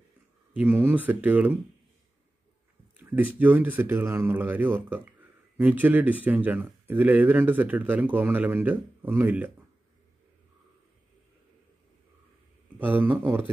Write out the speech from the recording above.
ഈ മൂന്ന് സെറ്റുകളും ഡിസ്ജോയിൻറ്റ് സെറ്റുകളാണെന്നുള്ള കാര്യം ഓർക്കുക. മ്യൂച്വലി ഡിസ്ജോയിന്റ് ആണ്. ഇതിൽ ഏത് രണ്ട് സെറ്റ് എടുത്താലും കോമൺ എലമെൻറ്റ് ഒന്നുമില്ല. അപ്പോൾ അതൊന്ന് ഓർത്ത്.